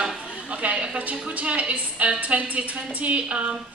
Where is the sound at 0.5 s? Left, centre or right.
Right.